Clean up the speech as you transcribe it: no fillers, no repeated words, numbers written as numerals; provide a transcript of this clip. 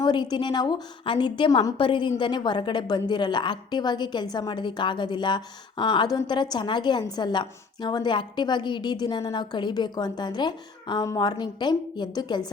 ರೀತಿಯೇ ನಾವು ಆ ನಿದ್ದೆ ಮಂಪರಿದಿಂದನೇ ಹೊರಗಡೆ ಬಂದಿರಲ್ಲ, ಆ್ಯಕ್ಟಿವಾಗಿ ಕೆಲಸ ಮಾಡೋದಕ್ಕೆ ಆಗೋದಿಲ್ಲ, ಅದೊಂಥರ ಚೆನ್ನಾಗೇ ಅನಿಸಲ್ಲ. ಒಂದು ಆ್ಯಕ್ಟಿವಾಗಿ ಇಡೀ ದಿನನ ನಾವು ಕಳೀಬೇಕು ಅಂತ ಅಂದರೆ ಮಾರ್ನಿಂಗ್ ಟೈಮ್ ಎದ್ದು ಕೆಲಸ.